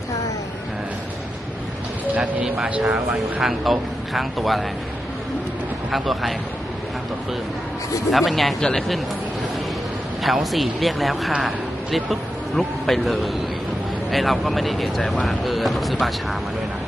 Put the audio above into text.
ใช่ เออ แล้วทีนี้บาช้าวางอยู่ข้างโต๊ะข้างตัวอะไร ข้างตัวใคร ข้างตัวปื้ม แล้วเป็นไงเกิดอะไรขึ้น แถว4เรียกแล้วค่ะ เรียกปุ๊บลุกไปเลย ไอเราก็ไม่ได้เอะใจว่าเออเราซื้อบาชามาด้วยนะ